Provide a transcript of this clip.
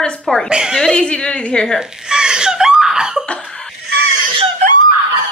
Hardest part. Do it easy, do it easy. Here, here.